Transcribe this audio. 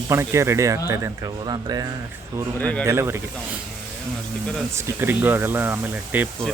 ಪಣಕ್ಕೆ ready ಆಗ್ತಾಯಿದೆ ಅಂತ ಹೇಳ್ಬೋದು. ಅಂದರೆ ಶೋರೂಮ್ ಡೆಲಿವರಿಗೆ ಸ್ಟಿಕ್ಕರಿಂಗು ಅದೆಲ್ಲ, ಆಮೇಲೆ ಟೇಪು.